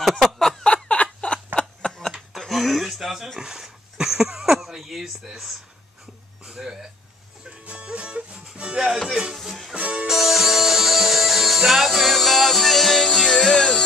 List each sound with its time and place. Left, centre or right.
0.2 s a sound: centre
0.8 s a sound: centre
2.1 s a sound: centre
3.3 s speech: centre
7.4 s music: right
8.5 s speech: centre
9.3 s speech: centre
9.8 s speech: centre
10.0 s speech: centre